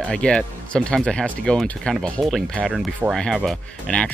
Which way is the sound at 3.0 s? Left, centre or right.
Right.